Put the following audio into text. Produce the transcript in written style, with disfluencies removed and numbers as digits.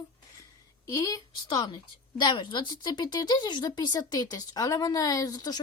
І станеть. Damage 25 тисяч до 50 тисяч. Але мене за те, що